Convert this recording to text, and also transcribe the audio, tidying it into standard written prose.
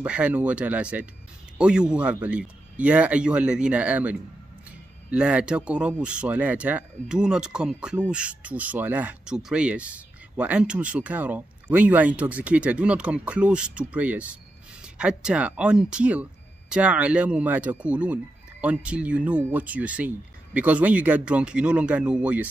Subhanahu wa ta'ala said, O you who have believed, Ya ayyuhalladhina amanu, la taqrabu salata, do not come close to salah, to prayers, wa antum sukara, when you are intoxicated, do not come close to prayers, hatta, until, ta'lamu ma taqulun, until you know what you're saying. Because when you get drunk, you no longer know what you're